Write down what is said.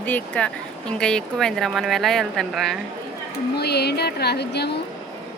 ఇంకా ఎక్కువైందిరా, మనం ఎలా వెళ్తాంరా? అమ్మో, ఏంటి ఆ ట్రాఫిక్ జాము?